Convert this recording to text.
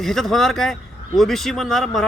ह्याच्यात होणार काय? ओबीसी म्हणणार.